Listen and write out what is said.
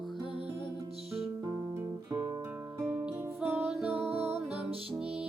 I wolno nam śnić.